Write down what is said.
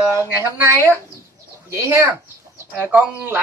Ngày hôm nay á vậy ha, con lại.